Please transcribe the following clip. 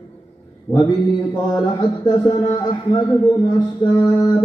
وبه قال حدثنا أحمد بن أشكاب.